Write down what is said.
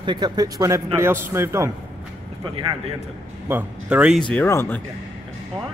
Pick-up pitch when everybody else has moved on? It's bloody handy, isn't it? Well, they're easier, aren't they? Yeah. All right.